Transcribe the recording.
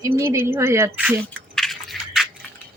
এমনি দেরি হয়ে যাচ্ছে।